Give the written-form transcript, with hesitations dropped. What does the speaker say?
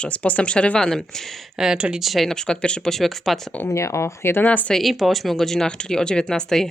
Z postem przerywanym, czyli dzisiaj na przykład pierwszy posiłek wpadł u mnie o 11 i po 8 godzinach, czyli o 19.